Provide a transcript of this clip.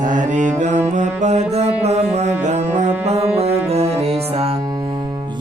रे ग म प ध प म ग म प म ग रे सा।